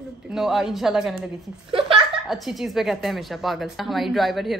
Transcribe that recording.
No, इंशाल्लाह कहने लगी थी। अच्छी चीज़ पे कहते हैं हमेशा पागल। हमारी ड्राइवर।